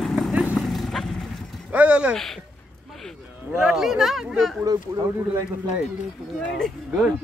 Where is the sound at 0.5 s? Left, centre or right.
Centre.